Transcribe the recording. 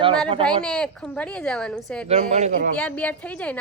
મારા ભાઈને ખંભાળીએ જવાનું છે એટલે ગરમ પાણી કરવાનું. તૈયાર બિયાર થઈ જાય ને.